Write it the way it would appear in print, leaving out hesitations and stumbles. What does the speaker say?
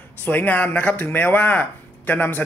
สวยงามนะครับ ถึงแม้ว่าจะนำเส